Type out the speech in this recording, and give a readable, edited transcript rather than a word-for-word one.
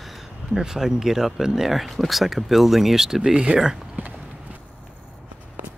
Wonder if I can get up in there. Looks like a building used to be here.